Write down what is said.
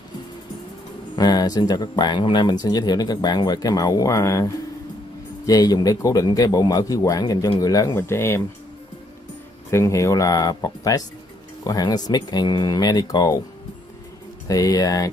Xin chào các bạn, hôm nay mình xin giới thiệu đến các bạn về cái mẫu dây dùng để cố định cái bộ mở khí quản dành cho người lớn và trẻ em. Thương hiệu là Portex của hãng Smith and Medical. Thì